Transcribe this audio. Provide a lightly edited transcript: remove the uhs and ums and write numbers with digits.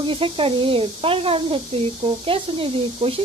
여기 색깔이 빨간색도 있고 깨순이도 있고.